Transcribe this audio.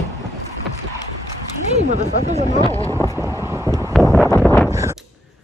Hey, motherfuckers, I'm home.